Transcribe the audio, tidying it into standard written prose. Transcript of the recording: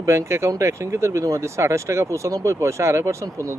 Bank অ্যাকাউন্টে 1 রিঙ্গিতের বিনিময় দিচ্ছে 28 টাকা 95 পয়সা, 2.5% পনেরো।